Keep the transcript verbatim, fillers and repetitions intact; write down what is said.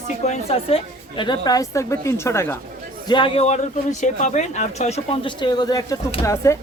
Sequence আছে, এটার price থাকবে তিনশো টাকা। যে আগে অর্ডার করবেন সে পাবেন। আর ছয়শো পঞ্চাশ টাকা করে একটা টুকরা আছে।